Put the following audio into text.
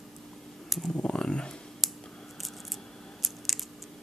1.